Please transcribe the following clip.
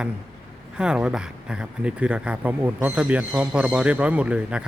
5,500 บาทนะครับ อันนี้คือราคาพร้อมโอนพร้อมทะเบียนพร้อมพรบเรียบร้อยหมดเลยนะครับ